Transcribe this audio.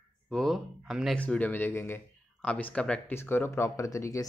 वो हम next video में देखेंगे। आप इसका प्रैक्टिस करो प्रॉपर तरीके से।